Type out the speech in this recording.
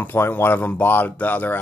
Point, one of them bought the other